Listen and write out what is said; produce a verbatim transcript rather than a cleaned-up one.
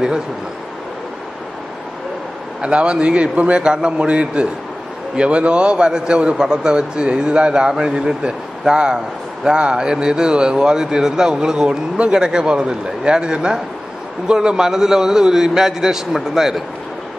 சொன்னார். அல்லாமல் நீங்கள் இப்போவுமே கண்ணை மூடிட்டு எவனோ வரைச்ச ஒரு படத்தை வச்சு இதுதான் ராமன் சொல்லிட்டு ரா ரா என்று எது ஓதிட்டு இருந்தால் உங்களுக்கு ஒன்றும் கிடைக்க போகிறதில்லை. ஏன்னு சொன்னால் உங்களோட மனதில் வந்து ஒரு இமேஜினேஷன் மட்டும்தான் இருக்குது.